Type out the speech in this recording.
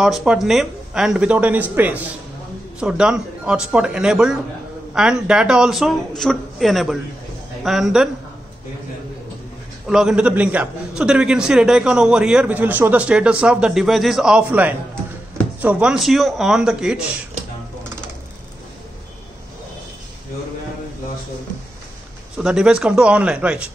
Hotspot name and without any space. So done, hotspot enabled, and data also should enable, and then log into the Blynk app. So there we can see red icon over here, which will show the status of the device is offline. So once you on the kit, so the device come to online, right?